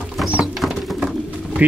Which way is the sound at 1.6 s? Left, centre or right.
Right.